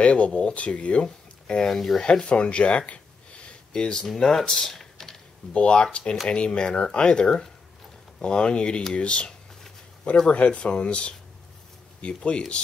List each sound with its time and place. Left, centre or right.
0.0 s speech: left
1.0 s speech: centre
3.4 s a sound: left
4.1 s speech: centre
5.5 s speech: left
10.3 s speech: left